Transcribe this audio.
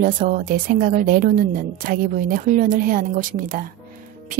내 생각을 내려놓는 자기 부인의 훈련을 해야 하는 것입니다.